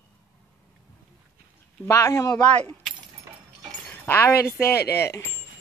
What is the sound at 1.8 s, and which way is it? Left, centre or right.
Speech, left.